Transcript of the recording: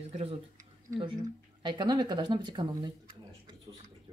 Изгрызут тоже. А экономика должна быть экономной.